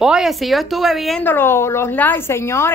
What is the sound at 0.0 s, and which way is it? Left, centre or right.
A woman's voice, centre.